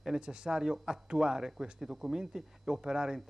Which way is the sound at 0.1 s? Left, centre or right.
Right.